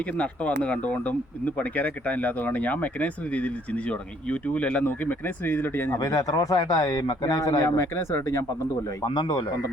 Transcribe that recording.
എനിക്ക് നഷ്ടമാണെന്ന് കണ്ടുകൊണ്ടും ഇന്ന് പണിക്കാരെ കിട്ടാനില്ലാത്തതുകൊണ്ട് ഞാൻ മെക്കനൈസ്ഡ് രീതിയിൽ ചിന്തിച്ചു തുടങ്ങി. യൂട്യൂബിലെല്ലാം നോക്കി മെക്കനൈസ്ഡ് രീതിയിലോട്ട് ഞാൻ അപ്പൊ ഇത് എത്ര വർഷമായിട്ടാ ഈ മെക്കനൈസ്ഡ്? ഞാൻ മെക്കനൈസ്ഡ് ആയിട്ട് ഞാൻ 12 കൊല്ലമായി. 12 കൊല്ലം. 12.